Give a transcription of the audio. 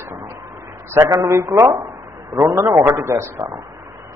Second వీక్లో 2ని 1 చేస్తాను.